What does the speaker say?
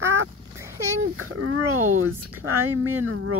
A pink rose, climbing rose.